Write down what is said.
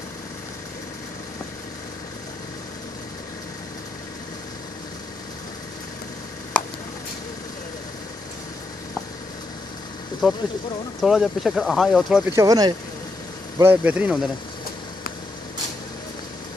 تھوڑا جیہا پچھے کھڑا، ہاں، ایہہ تھوڑا پچھے ہووے نا، ایہہ بڑا بہترین ہوندے نیں۔